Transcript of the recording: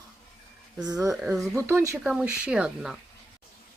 З бутончиками ще одна.